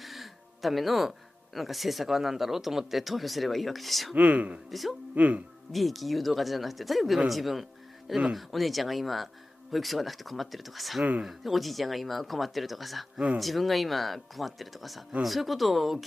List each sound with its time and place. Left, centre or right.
0.0 s speech: centre
4.1 s speech: right
4.6 s speech: centre
5.1 s speech: right
5.7 s speech: centre